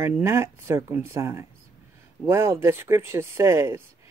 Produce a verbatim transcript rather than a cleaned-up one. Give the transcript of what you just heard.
Not circumcised. Well, the scripture says,